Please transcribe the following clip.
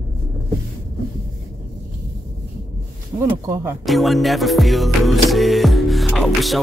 I'm gonna call her. You, I never feel lucid. I wish I